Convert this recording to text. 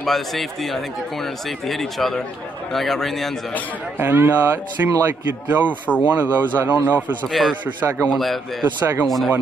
By the safety, and I think the corner and the safety hit each other, and I got right in the end zone. And it seemed like you dove for one of those. I don't know if it's the first or second one. The second one, wasn't.